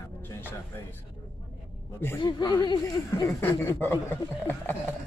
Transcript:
Change that face. Looks like you're crying.